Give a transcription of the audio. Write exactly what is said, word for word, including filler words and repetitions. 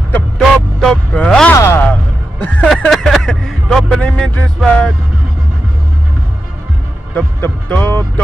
Top, top, top. Ah! Top, swag. Top, top, top, top.